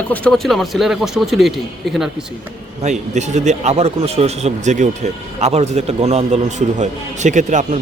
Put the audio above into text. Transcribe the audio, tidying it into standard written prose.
কষ্ট পাচ্ছিল, আমার ছেলেরা কষ্ট পাচ্ছিল, এটাই, এখানে আর কিছুই না। ভাই, দেশে যদি আবার কোনো স্বৈরশাসক জেগে ওঠে, আবার যদি একটা গণ আন্দোলন শুরু হয়, সেক্ষেত্রে আপনার